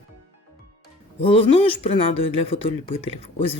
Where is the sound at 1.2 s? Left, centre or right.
Centre.